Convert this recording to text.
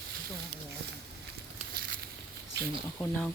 So ako na ang